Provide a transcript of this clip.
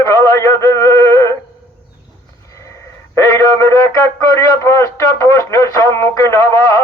ফেলাইয়া দেবে। এইরকম এক এক করিয়া পাঁচটা প্রশ্নের সম্মুখীন হওয়া।